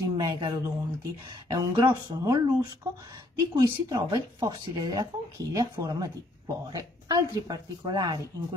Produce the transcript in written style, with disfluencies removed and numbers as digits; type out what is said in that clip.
Megalodonti. È un grosso mollusco di cui si trova il fossile della conchiglia a forma di cuore. Altri particolari in